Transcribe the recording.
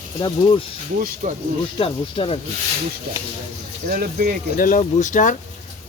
এটা Bush. Bush কর। Booster, booster আর কি। বুস্টার। এটা হলো ব্রেক। এটা হলো বুস্টার।